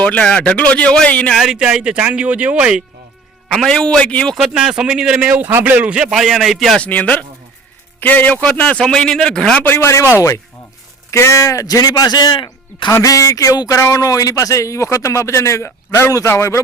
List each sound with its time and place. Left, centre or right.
0.0 s a man's voice: centre
1.5 s speech: centre
3.7 s a man's voice: centre
4.4 s speech: centre
5.3 s speech: right
6.0 s a man's voice: centre
6.7 s a man's voice: left
8.8 s a man's voice: centre
9.6 s a man's voice: left
10.2 s speech: left
11.1 s speech: left
12.9 s speech: left
15.9 s a man's voice: left